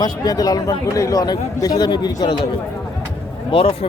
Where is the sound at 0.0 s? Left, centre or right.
Left.